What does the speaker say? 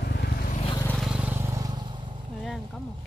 Ngoài ra có một.